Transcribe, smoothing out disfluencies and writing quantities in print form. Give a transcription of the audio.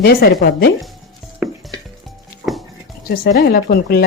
ఇదే సరిపోద్ది. చూసారా, ఇలా పునుకుల్లా.